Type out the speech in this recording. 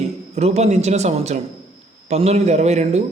రూపొందించిన సంవత్సరం 1962.